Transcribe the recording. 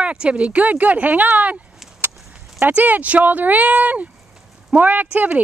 Activity. Good, good. Hang on. That's it. Shoulder in. More activity.